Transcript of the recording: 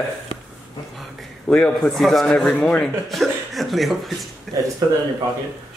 Leo puts these on every morning. Leo puts. Yeah, just put that in your pocket.